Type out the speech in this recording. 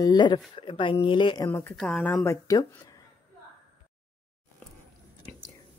നല്ല ഭംഗിയിൽ നമുക്ക് കാണാൻ പറ്റും.